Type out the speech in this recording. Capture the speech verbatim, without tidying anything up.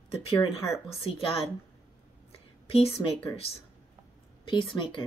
The pure in heart will see God. Peacemakers, peacemakers.